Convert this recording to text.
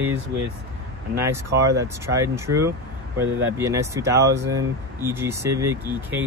With a nice car that's tried and true, whether that be an S2000, EG Civic, EK.